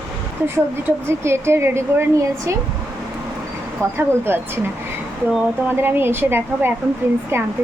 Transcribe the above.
তো সবজি টবজি কেটে রেডি করে নিয়েছি, কথা বলতে পারছি না। তো তোমাদের আমি এসে দেখাবো। এখন প্রিন্সকে আনতে।